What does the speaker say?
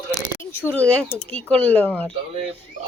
শুরু দেখো কি করলো আমার।